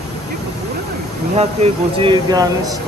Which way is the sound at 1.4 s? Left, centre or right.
Centre.